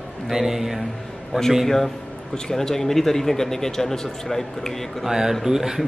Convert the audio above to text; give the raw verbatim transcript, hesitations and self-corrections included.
नहीं नहीं यार। और शुक्रिया। कुछ कहना चाहेंगे? मेरी तारीफ़ें करने के, चैनल सब्सक्राइब करो, ये करो। हाँ यार, do.